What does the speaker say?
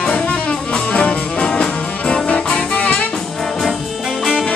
(no speech)